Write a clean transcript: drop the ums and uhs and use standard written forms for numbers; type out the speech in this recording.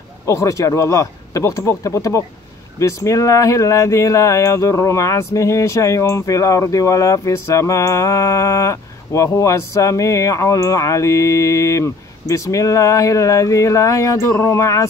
Ukhruj ya Allah. Tepuk, tepuk, tepuk, tepuk. Bismillahilladzi la yadurru ma'asmihi syai'un fil ardi wala fis sama' wa huwas sami'ul alim. Bismillahilladzi la yadurru.